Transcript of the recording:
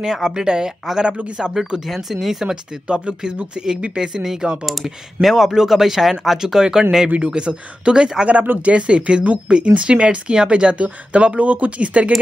नया अपडेट आया है। अगर आप लोग इस अपडेट को ध्यान से नहीं समझते तो आप लोग फेसबुक से एक भी पैसे नहीं कमा पाओगे। मैं हूं आप लोगों का भाई शायन, आ चुका हूं एक और नए वीडियो के साथ। तो गाइस अगर आप लोग जैसे फेसबुक पे इंस्ट्रीम एड्स की यहाँ पे जाते हो तब आप लोगों को कुछ इस तरीके के।